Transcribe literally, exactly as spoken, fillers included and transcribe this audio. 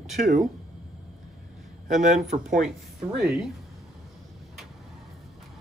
Two. And then for point three,